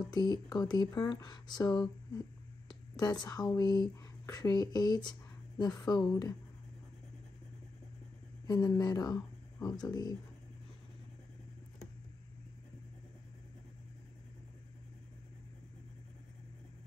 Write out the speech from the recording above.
Go deeper. So that's how we create the fold in the middle of the leaf.